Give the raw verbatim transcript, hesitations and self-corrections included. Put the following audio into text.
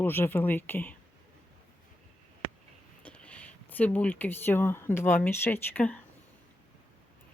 Дуже великий. Цибульки всього два мішечка.